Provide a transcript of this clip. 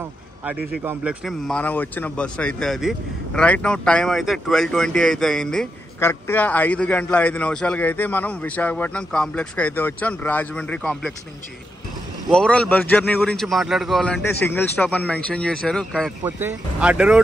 RTC కాంప్లెక్స్ని. మనం వచ్చిన bus అయితే అది. Right now time అయితే 12:20 అయితే అయింది. కరెక్ట్గా 5 గంటల 5 నిమిషాలకి అయితే మనం విశాఖపట్నం కాంప్లెక్స్కి అయితే వచ్చాం రాజమండ్రి కాంప్లెక్స్ నుంచి. Overall bus journey గురించి మాట్లాడుకోవాలంటే సింగిల్ స్టాప్ అని మెన్షన్ చేశారు. కాకపోతే అడ్డ రోడ్.